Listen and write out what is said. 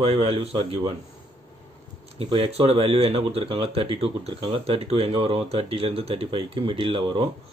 Five values are given. இப்போ எக்ஸோட value என்ன கொடுத்துருக்காங்க? 32 கொடுத்துருக்காங்க. 32 எங்கே வரும்? 30லேருந்து 35க்கு மிடில் வரும்.